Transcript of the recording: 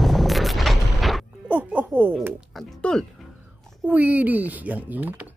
Oh, mantul. Widih, yang ini.